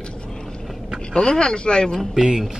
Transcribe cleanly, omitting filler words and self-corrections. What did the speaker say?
I'm trying to flavor. Beans.